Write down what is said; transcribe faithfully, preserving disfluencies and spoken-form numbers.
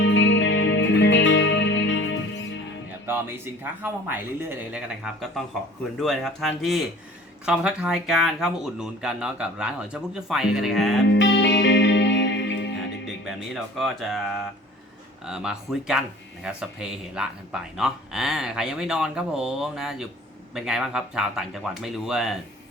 อ่านะครับก็มีสินค้าเข้ามาใหม่เรื่อยๆเลยแล้วกันนะครับ ก็ต้องขอบคุณด้วยนะครับท่านที่เข้ามาทักทายกันเข้ามาอุดหนุนกันเนาะกับร้านของเจ้าบุ๊กเจ้าไฟกันนะครับ อ่าเด็กๆแบบนี้เราก็จะ เอ่อมาคุยกันนะครับสพเพเหระกันไปเนาะอ่าใครยังไม่นอนครับผมนะอยู่เป็นไงบ้างครับ ชาวต่างจังหวัดไม่รู้ว่า